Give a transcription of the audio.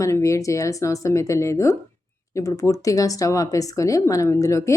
మనం వేడి చేయాల్సిన అవసరం అయితే లేదు. ఇప్పుడు పూర్తిగా స్టవ్ ఆపేసుకొని మనం ఇందులోకి.